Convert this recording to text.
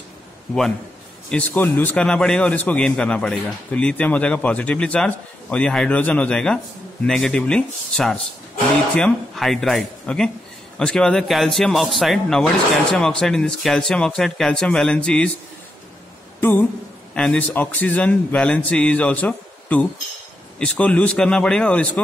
1। इसको लूज करना पड़ेगा और इसको गेन करना पड़ेगा, तो लिथियम हो जाएगा पॉजिटिवली चार्ज और ये हाइड्रोजन हो जाएगा negatively charge, lithium hydride. Okay, उसके बाद है calcium oxide. Now what is calcium oxide? In this calcium oxide, calcium valency is 2 and this oxygen valency is also 2। इसको लूज करना पड़ेगा और इसको।